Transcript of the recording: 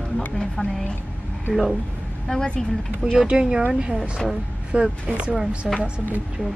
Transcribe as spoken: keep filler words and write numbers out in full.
I'm not being funny. Lol. No one's even looking for Well, you're doing your own hair, so for Instagram, so that's a big job.